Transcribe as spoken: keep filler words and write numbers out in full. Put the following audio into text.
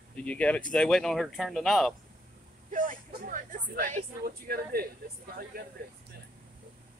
You got it. They waiting on her to turn the knob. You're like, come on, this way. She's like, this is what you gotta do. This is all you gotta do. Spin it.